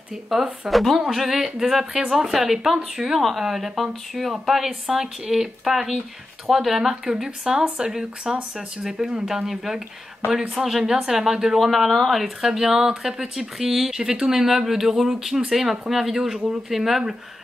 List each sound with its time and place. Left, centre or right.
0.3 s speech: centre
7.1 s speech: centre
12.4 s speech: centre